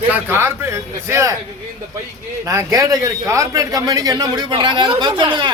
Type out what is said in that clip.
Sir, corporate இந்த bike நான் கேட்ட கார்பரேட் கம்பெனிக்கு என்ன முடிவு பண்றாங்க, அது பதில் சொல்லுங்க.